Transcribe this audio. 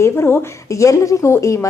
ದೇವರು ಎಲ್ಲರಿಗೂ ಈ.